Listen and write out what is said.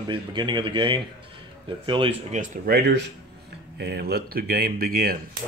Be the beginning of the game, the Phillies against the Raiders, and let the game begin.